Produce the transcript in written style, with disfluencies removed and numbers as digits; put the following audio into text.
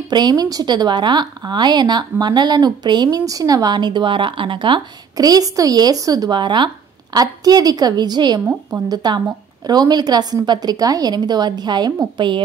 ప్రేమించుట ద్వారా ఆయన మనలను ప్రేమించిన వాని ద్వారా అనగా క్రీస్తు యేసు ద్వారా అత్యధిక విజయము పొందుతాము. రోమీయులకు రాసిన పత్రిక 8వ అధ్యాయం 37.